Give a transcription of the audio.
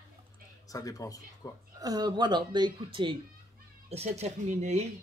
Ça dépend sur quoi. Voilà, mais écoutez, c'est terminé.